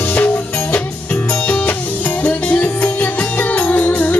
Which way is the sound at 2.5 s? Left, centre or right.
Left.